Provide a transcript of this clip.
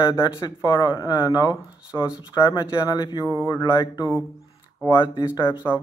That's it for now. So subscribe my channel if you would like to watch these types of